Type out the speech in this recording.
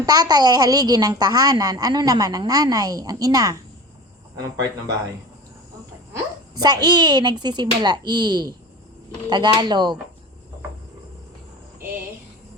Tatay ay haligi ng tahanan. Ano naman ang nanay? Ang ina? Anong part ng bahay? Sa I, nagsisimula I. Tagalog. Eh.